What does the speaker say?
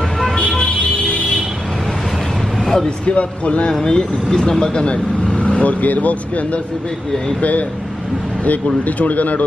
अब इसके बाद खोलना है हमें ये 21 नंबर का नट, और गियरबॉक्स के अंदर सिर्फ एक यहीं पे एक उल्टी चूड़ी का नट।